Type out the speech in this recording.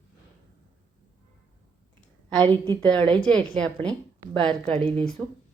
આ રીતે તળાઈ જાય એટલે આપણે બહાર કાઢી લઈશું.